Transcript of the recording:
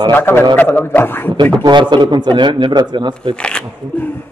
Na kameru ukázať obidva. Tento pohár sa dokonca nevracia naspäť.